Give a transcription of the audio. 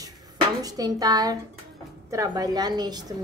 Vamos tentar trabalhar neste.